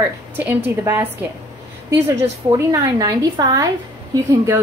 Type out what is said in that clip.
To empty the basket. These are just $49.95. You can go